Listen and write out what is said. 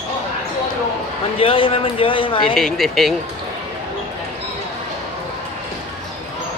มันเยอะใช่ไหมมันเยอะใช่ไหม ติดทิ้งติดทิ้ง